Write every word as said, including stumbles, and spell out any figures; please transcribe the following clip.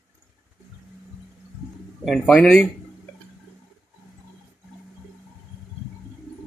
And finally,